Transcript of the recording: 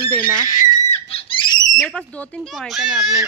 देना। मेरे पास 2-3 पॉइंट है, मैं आप लोगों।